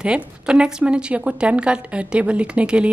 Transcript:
थे। तो नेक्स्ट मैंने चिया को 10 का टेबल लिखने के लिए।